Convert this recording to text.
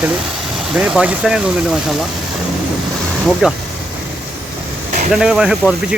ഇവന് പാകിസ്ഥാനെ തോന്നുന്നുണ്ട്. മാഷാ നോക്കുക, ഇതുണ്ടെങ്കിൽ പുതപ്പിച്ച്.